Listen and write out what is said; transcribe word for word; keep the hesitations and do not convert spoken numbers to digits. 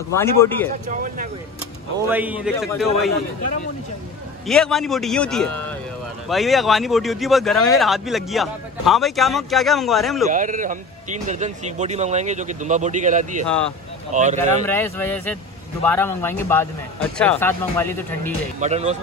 अफगानी बोटी है। ओ भाई ये देख सकते हो भाई, ये अफगानी बोटी ये होती है भाई, ये अफगानी बोटी होती है, बहुत गर्म है, मेरा हाथ भी लग गया। हाँ भाई क्या क्या क्या मंगवा रहे हैं हम लोग? यार हम तीन दर्जन सीख बोटी मंगवाएंगे जो कि दुम्बा बोटी कहलाती है। हाँ और गर्म रहे इस वजह से दोबारा मंगवाएंगे बाद में। अच्छा। एक साथ मंगवा ली तो ठंडी रहेगी। Mutton roast.